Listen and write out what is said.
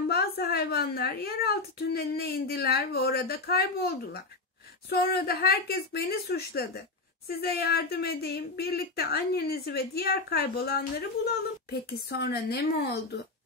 Bazı hayvanlar yeraltı tüneline indiler ve orada kayboldular. Sonra da herkes beni suçladı. Size yardım edeyim, birlikte annenizi ve diğer kaybolanları bulalım. Peki sonra ne mi oldu?